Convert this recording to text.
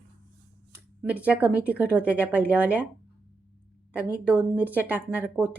मिरच्या कमी तिखट होत्या त्या पहिल्यावाल्या, तर मी 2 मिरच्या टाकणार.